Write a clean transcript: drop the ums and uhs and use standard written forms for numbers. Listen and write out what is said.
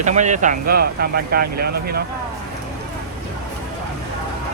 ถ้าไม่ได้สั่งก็ตามปานกลางอยู่แล้วนะพี่เนาะ